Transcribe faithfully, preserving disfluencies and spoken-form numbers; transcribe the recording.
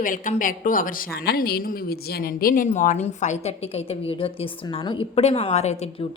Welcome back to our channel. నేను మీ విజయానండి. నేను morning five థర్టీకి అయితే వీడియో తీస్తున్నాను. ఇప్పుడే మా వారు అయితే డ్యూటీ.